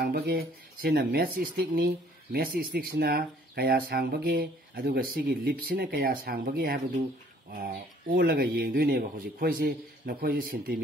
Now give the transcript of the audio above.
ꯁꯥꯡꯕꯒꯦ? ꯁꯤꯅ ꯃꯦꯠꯁ ꯁ꯭ꯇꯤꯛꯅꯤ꯫ ꯃꯦꯠꯁ ꯁ꯭ꯇꯤꯛꯁꯤꯅ ꯀꯌꯥ ꯁꯥꯡꯕꯒꯦ, ꯑꯗꯨꯒ ꯁꯤꯒꯤ ꯂꯤꯞꯁꯤꯅ ꯀꯌꯥ ꯁꯥꯡꯕꯒꯦ ꯍꯥꯏꯕꯗꯨ ꯑꯣꯜꯂꯒ ꯌꯦꯡꯗꯣꯏꯅꯦꯕ꯫ ꯍꯧꯖꯤꯛ ꯑꯩꯈꯣꯏꯁꯦ, ꯅꯈꯣꯏꯁꯦ ꯁꯦꯟꯇꯤꯃꯤꯇꯔ꯫